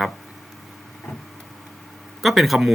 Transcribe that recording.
ครับ ก็เป็นคำมูล